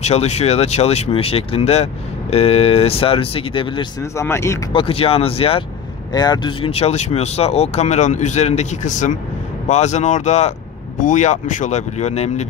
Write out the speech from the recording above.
Çalışıyor ya da çalışmıyor şeklinde servise gidebilirsiniz. Ama ilk bakacağınız yer, eğer düzgün çalışmıyorsa o kameranın üzerindeki kısım, bazen orada buğu yapmış olabiliyor, nemli.